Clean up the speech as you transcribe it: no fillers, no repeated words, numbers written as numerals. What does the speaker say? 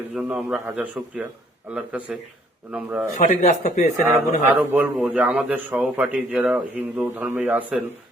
এর জন্য আমরা হাজার শুকরিয়া আল্লাহর কাছে। আমরা সঠিক রাস্তা পেয়েছেন এটা মনে হয়। আরো বলবো যে আমাদের সহপাঠী যারা হিন্দু ধর্মে আছেন,